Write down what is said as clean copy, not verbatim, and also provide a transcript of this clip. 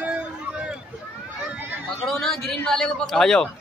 पकड़ो ना ग्रीन वाले को पकड़ो। आ जाओ।